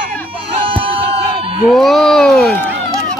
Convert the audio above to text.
গোল।